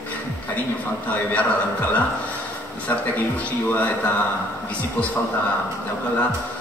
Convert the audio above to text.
Kariño falta beharra daukala, gizarteak ilusioa eta bizipoz falta daukala.